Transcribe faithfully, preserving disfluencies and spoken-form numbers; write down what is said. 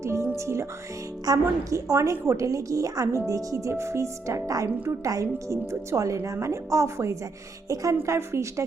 Clean ছিল। এমনকি অনেক হোটেলে গিয়ে আমি দেখি যে ফ্রিজটা time to time কিন্তু চলে না, মানে অফ হয়ে যায়। এখানকার ফ্রিজটা।